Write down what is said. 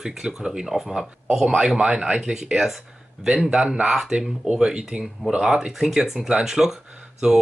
Viel Kilokalorien offen habe. Auch im Allgemeinen eigentlich erst, wenn dann nach dem Overeating moderat. Ich trinke jetzt einen kleinen Schluck, so.